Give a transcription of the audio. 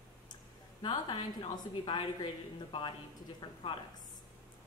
Malathion can also be biodegraded in the body to different products.